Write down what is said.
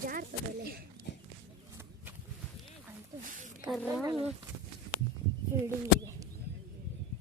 ಜಾರ್ತದಲ್ಲೇ ಕರ್ರಾಮ ಫೀಲ್ಡಿಂಗಿಗೆ.